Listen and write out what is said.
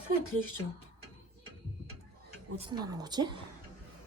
소리 들리시죠? 어디서 나는 거지?